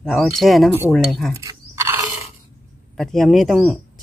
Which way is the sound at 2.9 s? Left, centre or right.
Centre.